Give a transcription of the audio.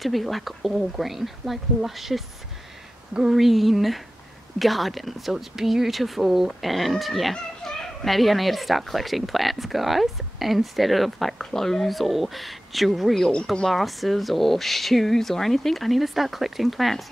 To be like all green, like luscious green garden. So it's beautiful, and yeah, maybe I need to start collecting plants, guys, instead of like clothes or jewelry or glasses or shoes or anything. I need to start collecting plants.